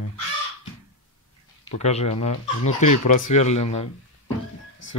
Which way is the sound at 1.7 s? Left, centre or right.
Centre.